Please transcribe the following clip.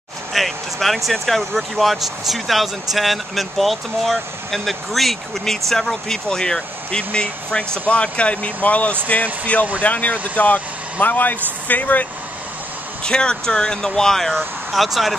Hey, this is Batting Stance Guy with Rookie Watch 2010. I'm in Baltimore, and the Greek would meet several people here. He'd meet Frank Sobotka, he'd meet Marlo Stanfield. We're down here at the dock. My wife's favorite character in The Wire, outside of